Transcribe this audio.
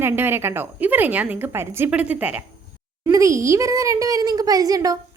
രണ്ടുപേരെ കണ്ടോ? ഇവരെ ഞാൻ നിങ്ങൾക്ക് പരിചയപ്പെടുത്തി തരാം. എന്നത് ഈ വരുന്ന രണ്ടുപേരെ നിങ്ങൾക്ക് പരിചയമുണ്ടോ?